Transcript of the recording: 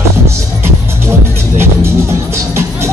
One to the movement.